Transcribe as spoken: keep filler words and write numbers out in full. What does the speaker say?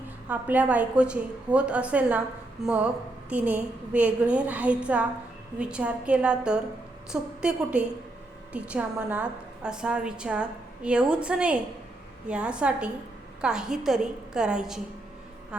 आपल्या बायकोचे होत असेल ना, मग तिने वेगळे राहायचा विचार केला तर चुकते कुठे? तिच्या मनात असा विचार येऊच नये यासाठी काहीतरी करायचे.